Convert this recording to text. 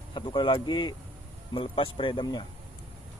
Satu kali lagi melepas peredamnya.